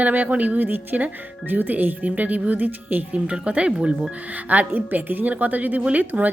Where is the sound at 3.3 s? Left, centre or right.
Right.